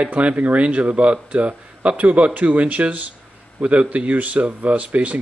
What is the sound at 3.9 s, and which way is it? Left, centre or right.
Speech, right.